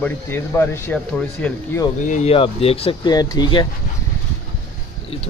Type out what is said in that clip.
बड़ी तेज़ बारिश है, अब थोड़ी सी हल्की हो गई है, ये आप देख सकते हैं, ठीक है।